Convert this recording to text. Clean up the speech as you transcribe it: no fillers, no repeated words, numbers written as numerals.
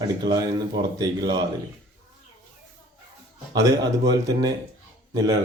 അടുക്കള നിന്ന് പുറത്തേക്കുള്ള വാതിൽ അത് അതുപോലെ തന്നെ നിലനിർത്തി.